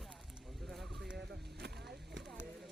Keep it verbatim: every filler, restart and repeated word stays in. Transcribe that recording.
कोणतं जाणार कुठे यायला?